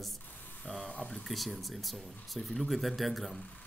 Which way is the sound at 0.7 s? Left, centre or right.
Left.